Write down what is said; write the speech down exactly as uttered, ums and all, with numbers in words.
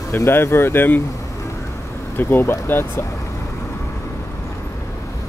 Them divert them to go back that side.